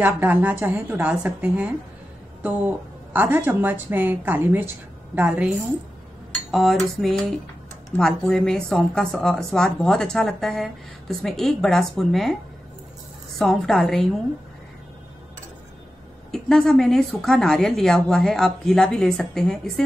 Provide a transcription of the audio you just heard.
आप डालना चाहें तो डाल सकते हैं। तो आधा चम्मच मैं काली मिर्च डाल रही हूँ और उसमें मालपुए में सौंफ का स्वाद बहुत अच्छा लगता है, तो उसमें एक बड़ा स्पून मैं सौंफ डाल रही हूँ। इतना सा मैंने सूखा नारियल लिया हुआ है, आप गीला भी ले सकते हैं। इसे।